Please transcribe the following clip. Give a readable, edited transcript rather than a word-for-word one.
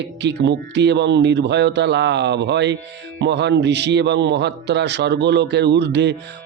আপেক্ষিক মুক্তি এবং নির্ভয়তা লাভ হয়। মহান ঋষি এবং মহাত্মারা স্বর্গলোকের ঊর্ধ্বে।